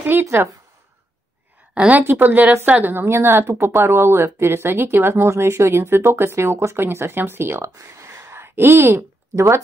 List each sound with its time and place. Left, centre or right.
0.0 s a woman's voice: right
1.7 s a woman's voice: centre; by 9.6 s right